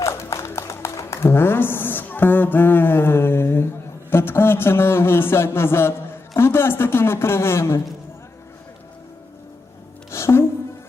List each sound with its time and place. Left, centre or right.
0.0 s music: left
4.1 s speech: left
10.1 s music: left